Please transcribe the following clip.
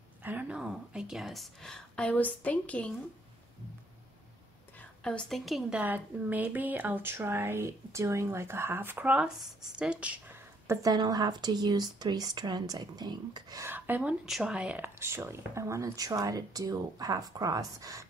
I don't know, I guess. I was thinking that maybe I'll try doing like a half cross stitch, but then I'll have to use 3 strands, I think. I want to try it actually. I want to try to do half cross.